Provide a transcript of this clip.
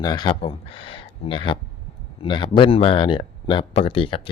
นะครับผม นะครับ เบิ้ลมาเนี่ยนะครับปกติกับ